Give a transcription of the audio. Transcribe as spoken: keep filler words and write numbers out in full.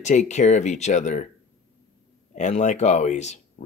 Take care of each other. And like always,